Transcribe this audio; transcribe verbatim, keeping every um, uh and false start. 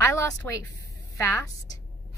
I lost weight fast.